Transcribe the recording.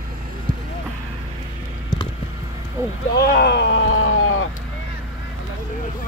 Oh.